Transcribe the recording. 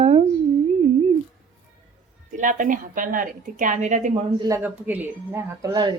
तिला आता मी हाकलणार आहे. ती कॅमेरा ते म्हणून तिला गप्प केली नाही, हाकलणार आहे.